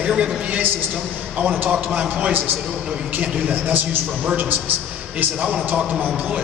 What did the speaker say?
Here we have a PA system. I want to talk to my employees. They said, oh, no, you can't do that. That's used for emergencies. He said, I want to talk to my employees.